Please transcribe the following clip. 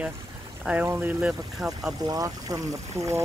I only live a block from the pool.